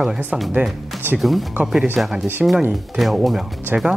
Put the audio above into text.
했었는데 지금 커피를 시작한 지 10년이 되어 오며 제가